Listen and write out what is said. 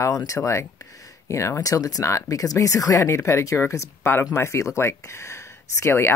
Until I, you know, until it's not, because basically I need a pedicure because bottom of my feet look like scaly.